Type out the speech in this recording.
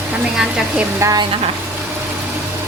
ถ้าไม่งั้นจะเค็มได้นะคะ